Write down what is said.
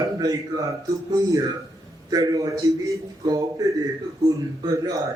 ในการทุกเมื่อตลอดชีวิตของพระเดชพระคุณพระรา